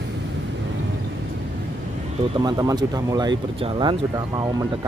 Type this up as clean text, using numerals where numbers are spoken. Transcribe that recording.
Tuh teman-teman sudah mulai berjalan, sudah mau mendekat.